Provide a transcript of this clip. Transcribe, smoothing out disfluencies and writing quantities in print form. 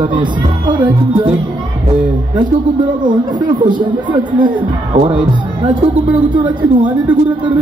Nesu. Alright, mdara. Ndachikukumbira kwa one favor zvangu sati naenda. Alright. Ndachikukumbira kutora chinhu wani ndikurangarira.